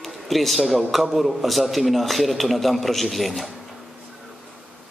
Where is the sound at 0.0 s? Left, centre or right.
Centre.